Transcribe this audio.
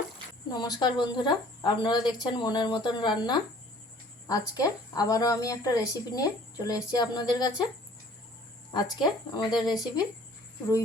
নমস্কার বন্ধুরা, আপনারা দেখছেন মনের মতন রান্না। আজকে আবারও আমি একটা রেসিপি নিয়ে চলে এসেছি আপনাদের কাছে। আজকে আমাদের রেসিপি রুই।